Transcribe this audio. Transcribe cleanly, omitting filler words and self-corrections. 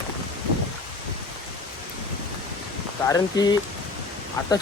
कारण की आता.